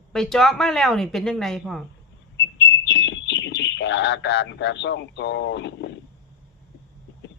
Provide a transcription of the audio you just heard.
ไปเจาะมาแล้วนี่เป็นจั่งใดพ่อ ก็อาการก็ทรงโต